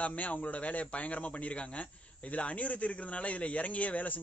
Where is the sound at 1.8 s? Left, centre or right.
Left.